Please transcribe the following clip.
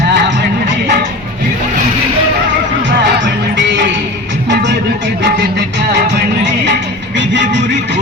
ಬಂಡಿ, ಇದು ಬಂಡಿ, ಬದುಕಿದು ಜಟಕ ಬಂಡಿ, ವಿಧಿ ಗುರಿ.